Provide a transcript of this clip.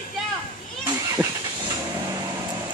Down.